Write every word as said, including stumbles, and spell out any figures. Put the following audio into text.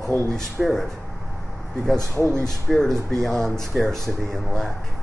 Holy Spirit, because Holy Spirit is beyond scarcity and lack.